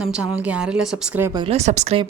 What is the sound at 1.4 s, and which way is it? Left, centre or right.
Speech, right.